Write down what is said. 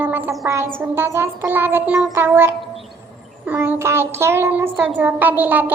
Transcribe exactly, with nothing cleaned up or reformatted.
माझा पाय सुद्धा जास्त लागत नव्हता वर. मग काय, खेळलो नुसतं, झोका दिला.